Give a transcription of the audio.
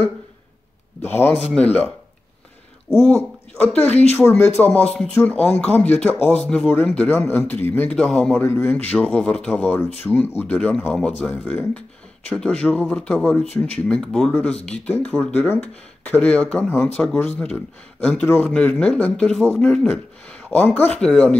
հանձնել է։ Ու այդտեղ ինչ որ մեծամասնություն անգամ եթե ազնվորեն դրան ընտրի, մենք դա համարելու ենք ժողովրդավարություն ու դրան համաձայնվենք։ Չէ, դա ժողովրդավարություն չի, մենք բոլորս գիտենք, որ դրանք քրեական հանցագործներ են, ընտրողներն էլ, ընտրվողներն էլ։ Անկախ նրանից,